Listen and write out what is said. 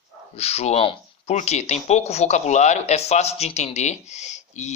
João. Por quê? Tem pouco vocabulário, é fácil de entender e